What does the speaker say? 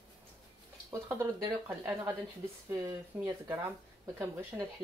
وتقدروا ديروا قل. أنا غادي نحبس في 100 غرام، ما كنبغيش أنا.